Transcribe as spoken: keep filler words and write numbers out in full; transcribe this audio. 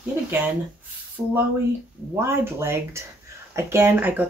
Yet again, flowy, wide-legged. Again, I got